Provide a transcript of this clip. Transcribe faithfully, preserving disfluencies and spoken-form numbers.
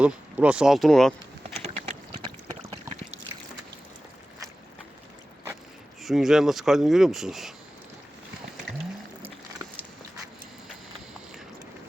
Burası Altınoran. Suyun üzerine nasıl kaydığını görüyor musunuz?